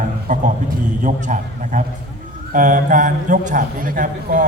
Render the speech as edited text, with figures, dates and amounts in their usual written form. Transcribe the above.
ประกอบพิธียกฉัตรนะครับ การยกฉัตรนี้นะครับก็